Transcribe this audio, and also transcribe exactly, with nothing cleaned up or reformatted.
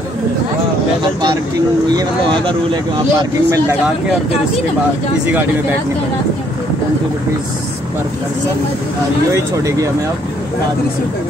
वहाँ पार्किंग, ये मतलब वहाँ का रूल है कि वहाँ पार्किंग में लगा के और फिर उसके बाद इसी गाड़ी में बैठनी पड़ेगी। ट्वेंटी रुपीज़ पर पर्सन। और ये ही छोड़ेगी हमें अब ताजमहल।